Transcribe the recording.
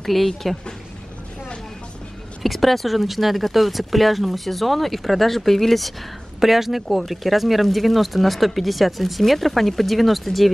Наклейки. Фикс Прайс уже начинает готовиться к пляжному сезону, и в продаже появились пляжные коврики размером 90 на 150 сантиметров. Они по 99